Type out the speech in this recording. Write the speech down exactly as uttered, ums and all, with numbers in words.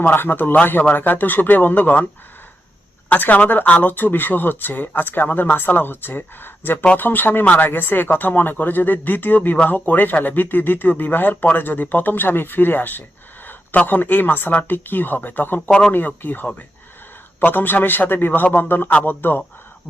রহমতুল্লাহ বারাকাতু। সুপ্রিয় বন্ধুগণ, আজকে আমাদের আলোচ্য বিষয় হচ্ছে, আজকে আমাদের মাসালা হচ্ছে যে প্রথম স্বামী মারা গেছে এ কথা মনে করে যদি দ্বিতীয় বিবাহ করে ফেলে, দ্বিতীয় বিবাহের পরে যদি প্রথম স্বামী ফিরে আসে, তখন এই মাসালাটি কি হবে, তখন করণীয় কি হবে? প্রথম স্বামীর সাথে বিবাহ বন্ধন আবদ্ধ।